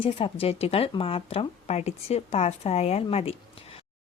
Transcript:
സബ്ജക്റ്റുകൾ മാത്രം പഠിച്ച് പാസ്സായാൽ മതി.